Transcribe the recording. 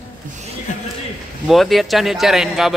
बहुत ही अच्छा नेचर है इनका।